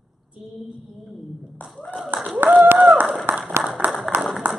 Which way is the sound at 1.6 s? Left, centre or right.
Left.